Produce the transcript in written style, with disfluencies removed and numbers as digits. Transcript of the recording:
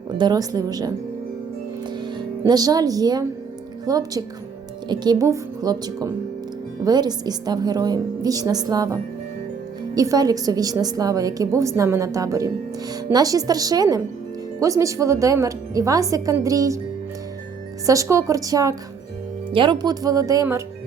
Дорослий вже. На жаль, є хлопчик, який був хлопчиком, виріс і став героєм. Вічна слава. І Феліксу вічна слава, який був з нами на таборі. Наші старшини Кузьміч Володимир, Івасик Андрій, Сашко Корчак, Яропут Володимир.